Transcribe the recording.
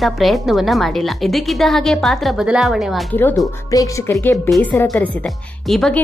ಪ್ರಯತ್ನವನ್ನ ಮಾಡಿಲ್ಲ. ಇದಕ್ಕಿದ್ದ ಹಾಗೆ ಪಾತ್ರ ಬದಲಾವಣೆವಾಗಿರೋದು ಪ್ರೇಕ್ಷಕರಿಗೆ ಬೇಸರ ತರಿಸಿದೆ. ಈ ಬಗ್ಗೆ.